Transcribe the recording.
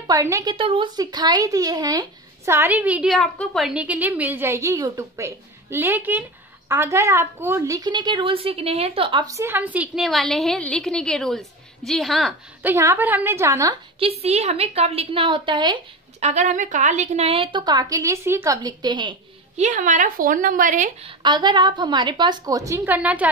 पढ़ने के तो रूल्स सिखाई दिए हैं, सारी वीडियो आपको पढ़ने के लिए मिल जाएगी यूट्यूब पे, लेकिन अगर आपको लिखने के रूल्स सीखने हैं तो अब से हम सीखने वाले हैं लिखने के रूल्स। जी हाँ, तो यहाँ पर हमने जाना कि सी हमें कब लिखना होता है। अगर हमें का लिखना है तो का के लिए सी कब लिखते हैं। ये हमारा फोन नंबर है, अगर आप हमारे पास कोचिंग करना चाहते।